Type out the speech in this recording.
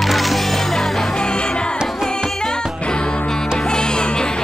Hey, na, na, hey, na, hey, na.